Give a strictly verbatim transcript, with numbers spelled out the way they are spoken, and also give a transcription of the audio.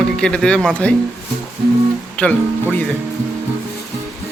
কেটে দেবে মাথায়। চল পরিয়ে দে।